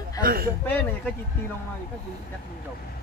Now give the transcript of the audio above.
Peb no koj cia tig loo no koj cia li zaum.